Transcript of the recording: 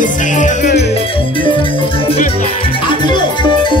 Apilo.